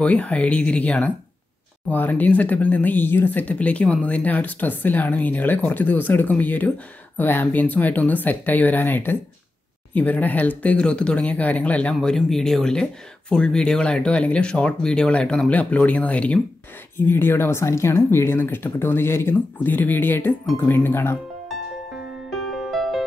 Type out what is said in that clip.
പോയി ഹൈഡ് ചെയ്തിരിക്കുകയാണ്. ക്വാറന്റീൻ സെറ്റപ്പിൽ നിന്ന് ഈ ഒരു സെറ്റപ്പിലേക്ക് വന്നതിന്റെ ആ ഒരു സ്ട്രെസ്സിലാണ് മീനുകളെ. കുറച്ച് ദിവസം എടുക്കും ഈ ഒരു ആംബിയൻസുമായിട്ടൊന്ന് സെറ്റായി വരാനായിട്ട്. ഇവരുടെ ഹെൽത്ത്, ഗ്രോത്ത് തുടങ്ങിയ കാര്യങ്ങളെല്ലാം വരും വീഡിയോകളിൽ ഫുൾ വീഡിയോകളായിട്ടോ അല്ലെങ്കിൽ ഷോർട്ട് വീഡിയോകളായിട്ടോ നമ്മൾ അപ്ലോഡ് ചെയ്യുന്നതായിരിക്കും. ഈ വീഡിയോയുടെ അവസാനിക്കുകയാണ്. വീഡിയോ നിങ്ങൾക്ക് ഇഷ്ടപ്പെട്ടു എന്ന് വിചാരിക്കുന്നു. പുതിയൊരു വീഡിയോ ആയിട്ട് നമുക്ക് വീണ്ടും കാണാം.